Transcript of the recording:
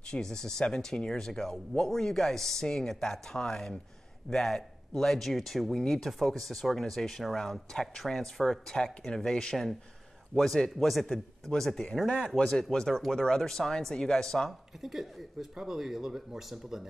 Geez, this is 17 years ago. What were you guys seeing at that time that led you to, we need to focus this organization around tech transfer, tech innovation? Was it the internet? Were there other signs that you guys saw? I think it was probably a little bit more simple than